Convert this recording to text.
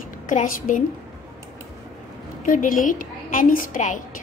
Crash bin to delete any sprite.